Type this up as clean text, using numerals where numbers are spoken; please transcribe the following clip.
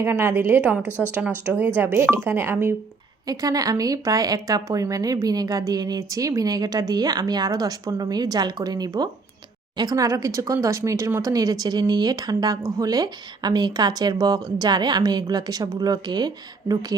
না দিলে টমেটো সসটা নষ্ট হয়ে যাবে। এখানে আমি প্রায় 1 কাপ পরিমাণের ভিনেগার দিয়ে নিয়েছি। ভিনেগারটা দিয়ে আমি আরও 10-15 মিনিট জাল করে নিব। এখন আরও কিছুক্ষণ 10 মিনিটের মতো নেড়ে চেড়ে নিয়ে ঠান্ডা হলে আমি কাচের জারে আমি এগুলোকে সবগুলোকে ঢুকিয়ে।